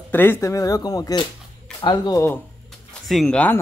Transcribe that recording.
Triste, miro yo como que algo sin ganas.